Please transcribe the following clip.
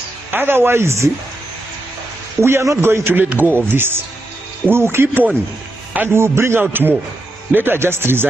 Otherwise, we are not going to let go of this. We will keep on and we will bring out more. Let her just resign.